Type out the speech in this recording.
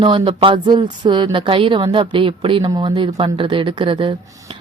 இந்த பசில்ஸு, இந்த கயிறை வந்து அப்படியே எப்படி நம்ம வந்து இது பண்ணுறது, எடுக்கிறது.